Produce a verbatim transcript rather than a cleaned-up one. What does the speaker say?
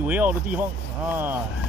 为傲的地方啊。